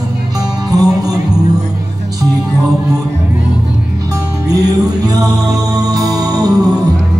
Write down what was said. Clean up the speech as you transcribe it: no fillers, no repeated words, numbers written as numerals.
Có một mùa, chỉ có một mùa yêu nhau.